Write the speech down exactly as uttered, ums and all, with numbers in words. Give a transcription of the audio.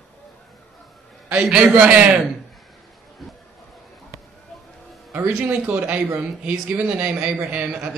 Abraham. Originally called Abram, he is given the name Abraham at the